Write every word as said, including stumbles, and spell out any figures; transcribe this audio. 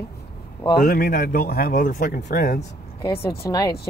Well, Doesn't mean I don't have other fucking friends. Okay, so tonight.